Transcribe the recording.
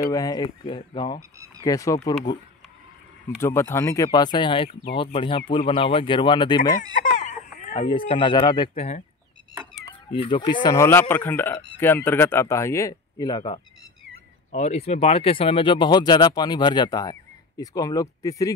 हुए हैं एक गांव केशवपुर जो बथानी के पास है। यहाँ एक बहुत बढ़िया पुल बना हुआ है गेरवा नदी में। आइए इसका नज़ारा देखते हैं। ये जो कि सनहौला प्रखंड के अंतर्गत आता है ये इलाका, और इसमें बाढ़ के समय में जो बहुत ज़्यादा पानी भर जाता है। इसको हम लोग तीसरी।